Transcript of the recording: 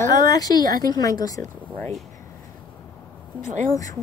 Oh, actually, I think mine goes to the right. It looks